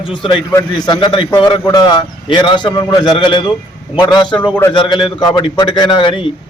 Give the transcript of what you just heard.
చూస్తున్న ఇటువంటి సంఘటన ఇప్పటివరకు కూడా ఏ రాష్ట్రంలో కూడా జరగలేదు, ఉమ్మడి రాష్ట్రంలో కూడా జరగలేదు. కాబట్టి ఇప్పటికైనా కానీ